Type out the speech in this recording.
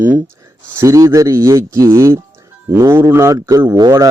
ஸ்ரீதர் இயக்கி 100 நாட்கள் ஓட.